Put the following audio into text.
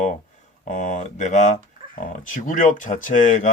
내가 지구력 자체가.